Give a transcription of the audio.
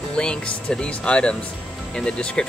Links to these items in the description.